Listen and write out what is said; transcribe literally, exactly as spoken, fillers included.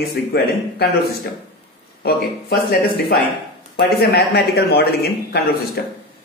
Is required in control system. Okay, first let us define what is a mathematical modeling in control system.